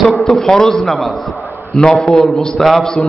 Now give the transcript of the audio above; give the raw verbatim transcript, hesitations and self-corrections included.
ওয়াক্ত ফরজ নামাজ, নফল, মুস্তাহাব, সুন্নাত।